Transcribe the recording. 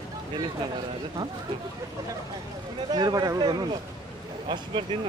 Balance नभएर आज। मेरोबाट उ गर्नु नि। हटस्पट दिनु।